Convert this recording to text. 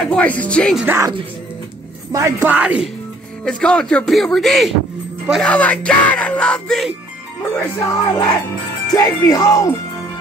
My voice is changing octaves. My body is going through puberty. But oh my God, I love thee! Marissa Arlett, take me home.